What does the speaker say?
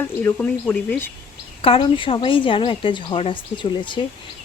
এরকমই পরিবেশ, কারণ সবাই জানো একটা ঝড় আসতে চলেছে।